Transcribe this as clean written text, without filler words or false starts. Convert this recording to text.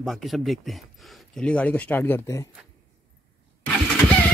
बाकी सब देखते हैं। चलिए गाड़ी को स्टार्ट करते हैं।